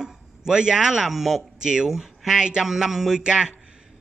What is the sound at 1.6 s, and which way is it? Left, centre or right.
A man's voice, centre.